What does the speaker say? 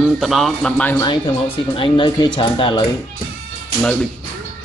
ទៅដល់ដាំបាយខ្លួនឯងធ្វើម្ហូបស៊ីខ្លួនឯងនៅគ្នាច្រើនតែឥឡូវនៅដូច។